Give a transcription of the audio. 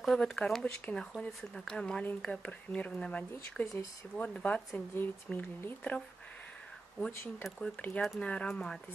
В такой вот коробочке находится такая маленькая парфюмированная водичка. Здесь всего 29 миллилитров. Очень такой приятный аромат.